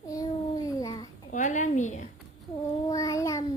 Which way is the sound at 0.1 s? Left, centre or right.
Centre.